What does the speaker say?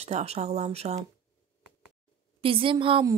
Aşağılamışam. Bizim hamımız.